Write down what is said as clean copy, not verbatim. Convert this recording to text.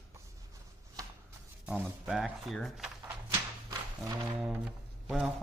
On the back here, well,